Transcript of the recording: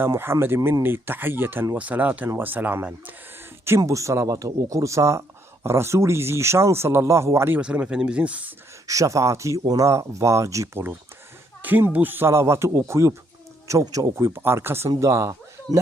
Muhammedin minni tahiyyeten ve salaten ve selamen. Kim bu salavatı okursa Resul-i Zişan sallallahu aleyhi ve sellem Efendimizin şefaati ona vacip olur. Kim bu salavatı okuyup, çokça okuyup arkasında ne